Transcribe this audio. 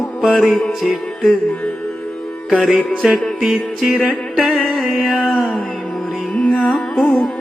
പറിച്ചിട്ട് കറിച്ചട്ടി ചിരട്ടയായി മുരിങ്ങാപ്പൂ.